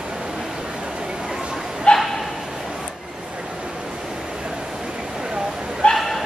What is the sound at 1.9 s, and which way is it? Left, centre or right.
Bow-wow, left.